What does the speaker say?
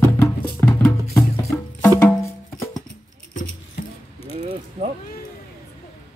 Stop.